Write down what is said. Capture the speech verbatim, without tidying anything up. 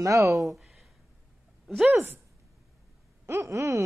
No. Just, mm-mm.